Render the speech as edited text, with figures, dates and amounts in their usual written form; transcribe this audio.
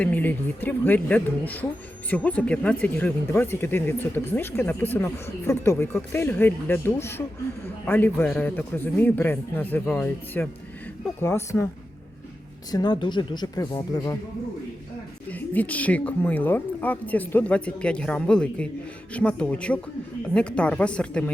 Мілілітрів, гель для душу, всього за 15 гривень, 21% знижки, написано фруктовий коктейль, гель для душу, Алівера, я так розумію, бренд називається. Ну, класно. Ціна дуже-дуже приваблива. Від Шик мило, акція 125 грам, великий шматочок, нектар в асортименті.